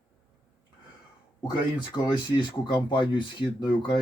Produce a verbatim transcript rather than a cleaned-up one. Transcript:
Українсько-російську кампанію Східної України.